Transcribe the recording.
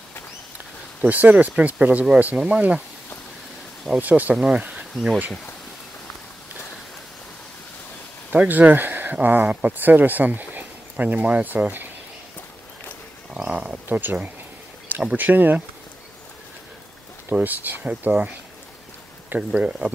То есть сервис, в принципе, развивается нормально, а вот все остальное не очень. Также под сервисом понимается тот же обучение. То есть это как бы